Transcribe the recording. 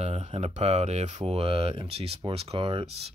In the pile there for MT Sports Cards.